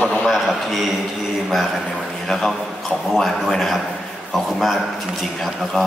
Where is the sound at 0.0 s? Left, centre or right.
Centre.